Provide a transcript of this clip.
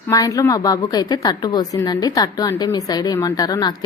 మా ఇంట్లో మా బాబుకి అయితే తట్టు పోసిందండి. తట్టు అంటే మీ సైడ్ ఏమంటారో నాకు